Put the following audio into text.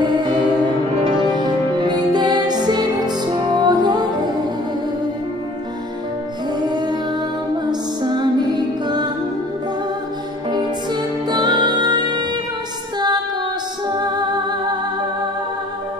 Miten sinut suojelen? Helmassani kantaa itse taivastako saa.